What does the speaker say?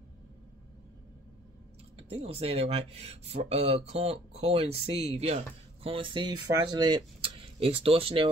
I think I'm saying that right. For coercive, yeah. Coercive, fraudulent, extortionary.